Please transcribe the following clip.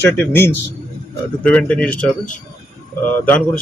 Means to prevent any disturbance. దాని గురించి.